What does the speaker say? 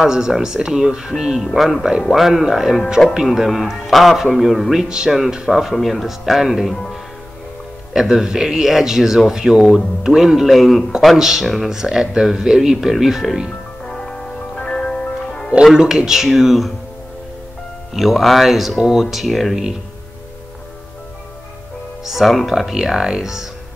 As I'm setting you free, one by one, I am dropping them far from your reach and far from your understanding. At the very edges of your dwindling conscience, at the very periphery. All look at you, your eyes all teary, some puppy eyes.